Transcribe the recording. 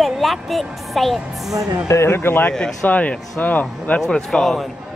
Intergalactic Science. Whatever. Intergalactic Science. Oh, that's what it's called. Fallen.